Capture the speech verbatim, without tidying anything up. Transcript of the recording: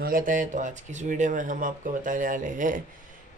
स्वागत है। तो आज की इस वीडियो में हम आपको बताने वाले हैं।